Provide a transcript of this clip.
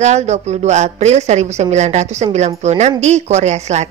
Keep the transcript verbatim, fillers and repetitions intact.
dua puluh dua April seribu sembilan ratus sembilan puluh enam di Korea Selatan.